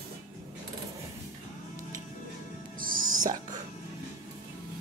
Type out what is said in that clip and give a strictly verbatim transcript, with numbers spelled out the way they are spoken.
Sac.